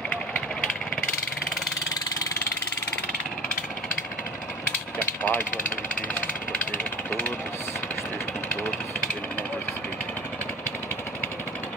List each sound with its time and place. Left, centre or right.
0.1 s vehicle: left
5.2 s speech: left
6.8 s vehicle: left